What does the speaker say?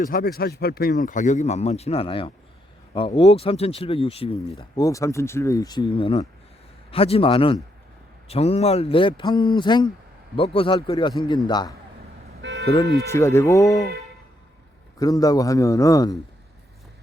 448평이면 가격이 만만치는 않아요. 5억 3,760입니다. 5억 3,760이면은 하지만은 정말 내 평생 먹고 살 거리가 생긴다. 그런 위치가 되고 그런다고 하면은.